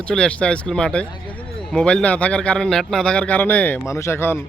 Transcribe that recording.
চলে আসছে high school মাঠে। মোবাইল না থাকার কারণে, নেট না থাকার কারণে মানুষ এখন।